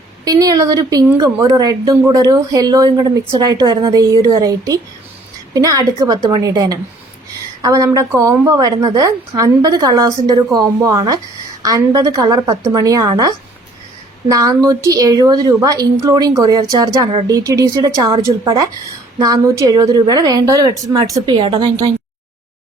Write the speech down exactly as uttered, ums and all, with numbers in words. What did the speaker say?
പിന്നെയുള്ളതൊരു പിങ്കും ഒരു റെഡും കൂടെ ഒരു യെല്ലോയും കൂടെ മിക്സഡ് ആയിട്ട് വരുന്നത് ഈ ഒരു വെറൈറ്റി. പിന്നെ അടുക്ക് പത്ത് മണിയുടെ ഇനം. അപ്പോൾ നമ്മുടെ കോംബോ വരുന്നത് അൻപത് കളേഴ്സിന്റെ ഒരു കോംബോ ആണ്. അൻപത് കളർ പത്ത് മണിയാണ്. നാനൂറ്റി എഴുപത് രൂപ including courier charge ആണ്. D T D സിയുടെ ചാർജ് ഉൾപ്പെടെ നാനൂറ്റി എഴുപത് രൂപയാണ്. വേണ്ടവർ വാട്സപ്പ് ചെയ്യാം കേട്ടോ. Thank.